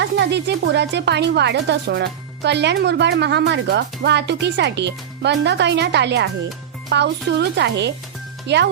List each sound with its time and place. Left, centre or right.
0.0 s speech: right